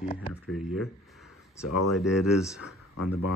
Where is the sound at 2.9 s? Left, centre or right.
Left.